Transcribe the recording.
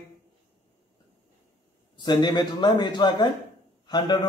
സെന്റിമീറ്ററിനെ metre ആക്കാൻ 100.